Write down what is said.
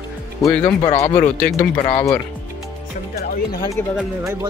वो एकदम बराबर होते हैं, एकदम बराबर। समतल। और ये नहर के बगल में भाई बहुत।